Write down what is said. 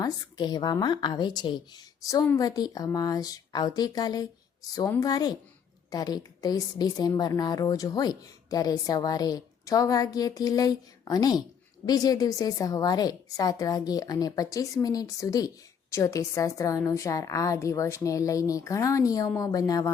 કહેવામાં આવે છે. સોમવતી અમાસ આવતીકાલે સોમવારે તારીખ 30 ડિસેમ્બરના રોજ હોય ત્યારે સવારે 6 વાગ્યેથી લઈ અને બીજે દિવસે સવારે 7 વાગ્યે અને 25 મિનિટ સુધી જ્યોતિષશાસ્ત્ર અનુસાર આ દિવસને લઈને ઘણા નિયમો બનાવવામાં.